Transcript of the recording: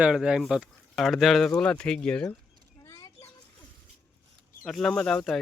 અડધા એમ પાછું અડધા અડધા તો ઓલા થઈ ગયા છે. આટલામાં જ આવતા.